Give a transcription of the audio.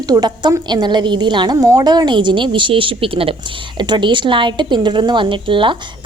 തുടക്കം എന്നുള്ള രീതിയിലാണ് മോഡേൺ ഏജിനെ വിശേഷിപ്പിക്കുന്നത്. ട്രഡീഷണലായിട്ട് പിന്തുടർന്ന് വന്നിട്ടുള്ള.